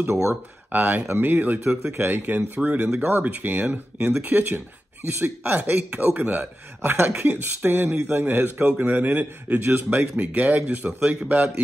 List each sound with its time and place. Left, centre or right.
0.7 s speech: right